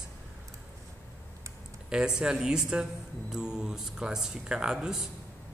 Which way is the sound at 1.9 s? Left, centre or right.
Centre.